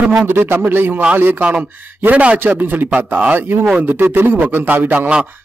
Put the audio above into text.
அப்புறமா வந்துட்டு தமிழ்ல இவங்க ஆளையே காணோம். என்னடா ஆச்சு அப்படின்னு சொல்லி பார்த்தா இவங்க வந்துட்டு தெலுங்கு பக்கம் தாவிட்டாங்களாம்.